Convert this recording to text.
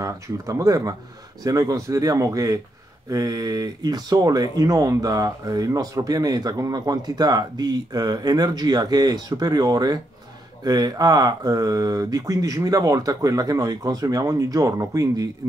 Civiltà moderna. Se noi consideriamo che il Sole inonda il nostro pianeta con una quantità di energia che è superiore di 15.000 volte a quella che noi consumiamo ogni giorno, quindi.